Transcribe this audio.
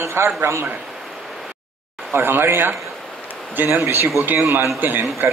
संसार ब्राह्मण है। और हमारे यहाँ जिन्हें हम ऋषि कोटि में मानते हैं,